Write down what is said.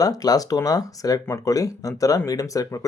Class 2ನ select ಮಾಡ್ಕೊಳ್ಳಿ. ನಂತರ medium select ಮಾಡ್ಕೊಳ್ಳಿ.